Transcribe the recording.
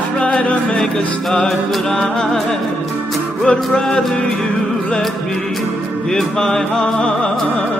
Try to make a start, but I would rather you let me give my heart.